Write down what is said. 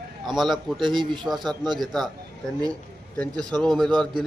आम्हाला कुठेही विश्वासात न घेता त्यांनी त्यांचे सर्व उमेदवार दिले.